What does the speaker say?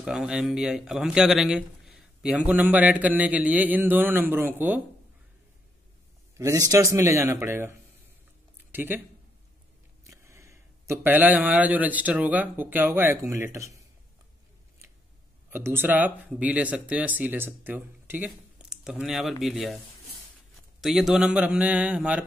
हूँ MBI। अब हम क्या करेंगे कि हमको नंबर ऐड करने के लिए इन दोनों नंबरों को रजिस्टर्स में ले जाना पड़ेगा, ठीक है। तो पहला हमारा जो रजिस्टर होगा वो क्या होगा, एक्यूमुलेटर, और दूसरा आप बी ले सकते हो या सी ले सकते हो, ठीक है। तो हमने यहाँ पर बी लिया है। तो ये दो नंबर हमने हमारे।